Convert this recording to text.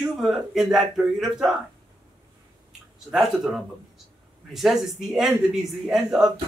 Teshuva in that period of time. So that's what the Rambam means. When he says it's the end, it means the end of